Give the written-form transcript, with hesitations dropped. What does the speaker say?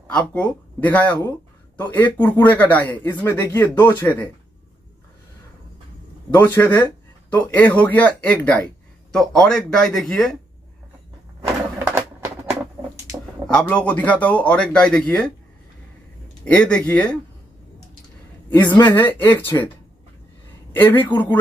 आपको दिखाया हूँ। तो एक कुरकुरे का डाई है, इसमें देखिए दो छेद है, दो छेद है। तो ये हो गया एक डाई। तो और एक डाई देखिए, आप लोगों को दिखाता हूँ। और एक डाई देखिए, ये देखिए इसमें है एक छेद, ये भी कुरकुरे।